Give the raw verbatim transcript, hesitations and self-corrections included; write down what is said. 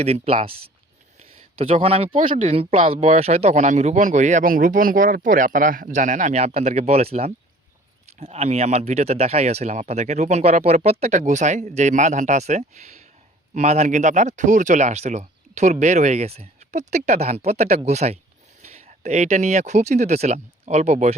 দিন প্লাস। তো যখন আমি পঁয়ষট্টি দিন প্লাস বয়স হয় তখন আমি রোপণ করি এবং রোপণ করার পরে আপনারা জানেন, আমি আপনাদেরকে বলেছিলাম, আমি আমার ভিডিওতে দেখাইয়াছিলাম আপনাদেরকে, রোপণ করার পরে প্রত্যেকটা গোছায় যে মা ধানটা আছে, মা ধান কিন্তু আপনার থুর চলে আসছিল, থুর বের হয়ে গেছে প্রত্যেকটা ধান, প্রত্যেকটা গোছায়। তো এইটা নিয়ে খুব চিন্তিত ছিলাম অল্প বয়সে।